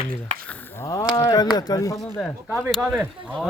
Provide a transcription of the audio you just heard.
아까비, 아까비. 쳤는데. 까비, 까비.